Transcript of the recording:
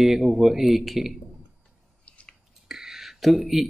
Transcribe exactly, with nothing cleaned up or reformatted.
Over A K. तो।